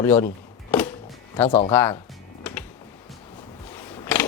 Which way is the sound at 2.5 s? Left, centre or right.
Centre.